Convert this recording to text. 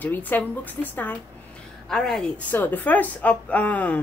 To read 7 books this time. Alrighty, so the first up.